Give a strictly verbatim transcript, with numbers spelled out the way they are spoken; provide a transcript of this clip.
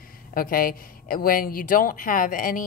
Okay, when you don't have any